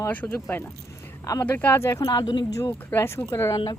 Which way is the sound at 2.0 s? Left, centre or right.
Left.